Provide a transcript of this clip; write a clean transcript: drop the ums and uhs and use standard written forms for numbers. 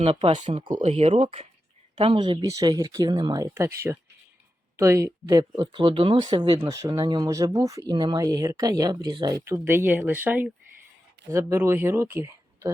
На пасинку огірок, там уже більше огірків немає. Так що той, де от плодоносив, видно, що на ньому вже був і немає огірка, я обрізаю. Тут, де є, лишаю, заберу огірок і